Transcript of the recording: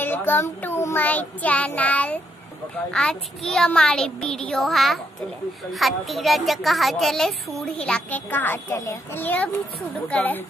Welcome to my channel. आज की हमारी वीडियो है हाथी राजा कहाँ चले, सूंड हिला के कहाँ चले। चलिए अभी शुरू करें।